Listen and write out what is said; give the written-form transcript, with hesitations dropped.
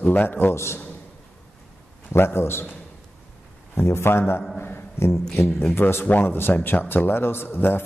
Let us. Let us. And you'll find that in verse 1 of the same chapter. Let us therefore